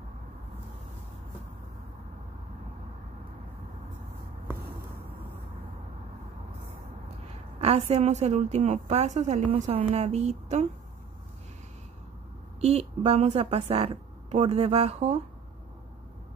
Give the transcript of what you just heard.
Hacemos el último paso, salimos a un ladito y vamos a pasar por debajo.